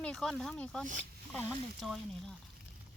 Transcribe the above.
นี่ก่อนทางนี้ก่อนกล้องมันได้จอยอยู่นี่ล่ะ